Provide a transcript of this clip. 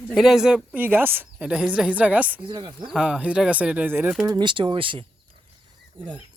এটা এই যে ই গাছ, এটা হিজড়া গাছ। হ্যাঁ, হিজড়া গাছের এটা, এটা তো মিষ্টি বেশি।